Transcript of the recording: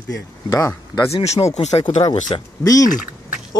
Da, dar zi-ne și nouă cum stai cu dragostea. Bine.